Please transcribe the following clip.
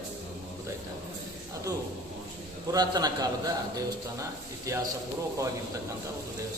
ಗೊತ್ತಾಯ್ತಾ? ಅದು ಪುರಾತನ ಕಾಲದ ದೇವಸ್ಥಾನ, ಇತಿಹಾಸ ಪೂರ್ವಕವಾಗಿರ್ತಕ್ಕಂಥ ಒಂದು ದೇವಸ್ಥಾನ.